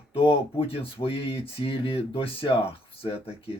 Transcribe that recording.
То Путін своєї цілі досяг все-таки.